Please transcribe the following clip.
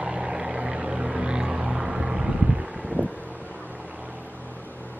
(no speech)